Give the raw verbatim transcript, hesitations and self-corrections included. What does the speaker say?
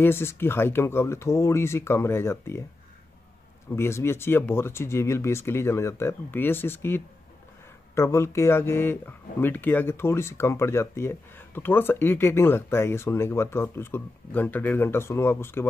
Base इसकी high के मुकाबले थोड़ी सी कम रह जाती है। बेस भी अच्छी है, बहुत अच्छी जे B L base के लिए जाना जाता है, पर बेस इसकी ट्रबल के आगे, मिड के आगे थोड़ी सी कम पड़ जाती है, तो थोड़ा सा इरिटेटिंग लगता है ये सुनने के बाद। तो आप इसको घंटा डेढ़ घंटा सुनो आप, उसके बाद।